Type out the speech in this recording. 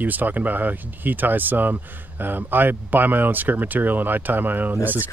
He was talking about how he ties some. I buy my own skirt material and I tie my own. This is